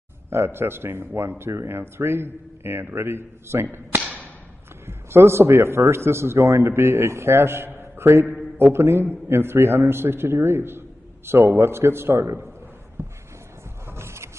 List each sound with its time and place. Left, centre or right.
0.3 s a man's voice: right
4.8 s a man's voice: right
13.0 s a sound: right
13.8 s vehicle: right